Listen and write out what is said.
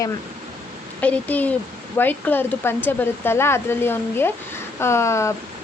ಈ ರೀತಿ ವೈಟ್ ಕಲರ್ದು ಪಂಚೆ ಬರುತ್ತಲ್ಲ, ಅದರಲ್ಲಿ ಅವನಿಗೆ.